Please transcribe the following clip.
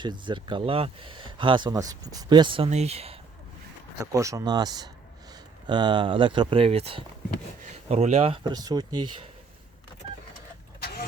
Дзеркала. Газ у нас вписаний. Також у нас електропривід руля присутній.